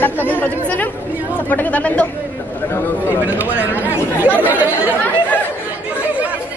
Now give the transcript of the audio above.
Upcoming പ്രൊജക്ട്സിനും സപ്പോർട്ടൊക്കെ തന്നെ എന്തോ.